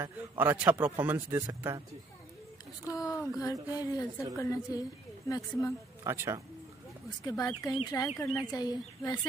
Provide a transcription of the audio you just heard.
और अच्छा परफॉर्मेंस दे सकता है? उसको घर पे रिहर्सल करना चाहिए मैक्सिमम। अच्छा। उसके बाद कहीं ट्राई करना चाहिए। वैसे।